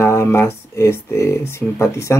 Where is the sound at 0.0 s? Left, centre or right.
Left.